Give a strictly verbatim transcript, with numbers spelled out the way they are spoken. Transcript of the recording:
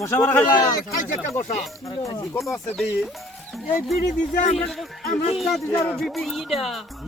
খাইছে একটা গোসা। কত আছে দেই? এই বিড়ি দিছে আমরা আমরা দিছে আর বিড়ি।